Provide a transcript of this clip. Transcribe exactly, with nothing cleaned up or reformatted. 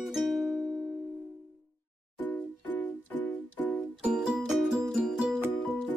(no speech)